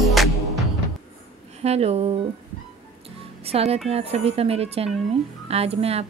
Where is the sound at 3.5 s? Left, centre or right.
Right.